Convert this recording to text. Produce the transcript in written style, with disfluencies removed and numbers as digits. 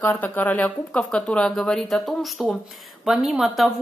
Карта короля кубков, которая говорит о том, что помимо того,